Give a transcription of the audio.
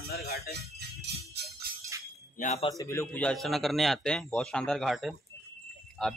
शानदार घाट है, यहाँ पर सभी लोग पूजा अर्चना करने आते हैं। बहुत शानदार घाट है। आप।